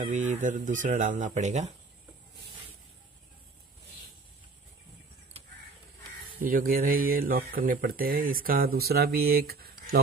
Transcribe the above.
अभी इधर दूसरा डालना पड़ेगा। ये जो गियर है ये लॉक करने पड़ते हैं। इसका दूसरा भी एक लॉक।